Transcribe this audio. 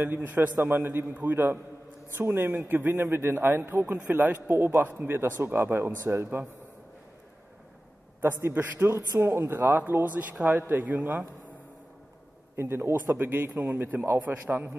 Meine lieben Schwestern, meine lieben Brüder, zunehmend gewinnen wir den Eindruck, und vielleicht beobachten wir das sogar bei uns selber, dass die Bestürzung und Ratlosigkeit der Jünger in den Osterbegegnungen mit dem Auferstandenen